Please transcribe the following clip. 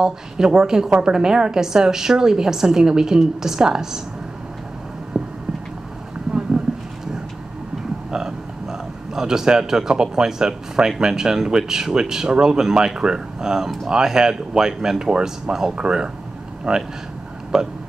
Work in corporate America. So surely we have something that we can discuss. I'll just add to a couple points that Frank mentioned, which are relevant in my career. I had white mentors my whole career, right? But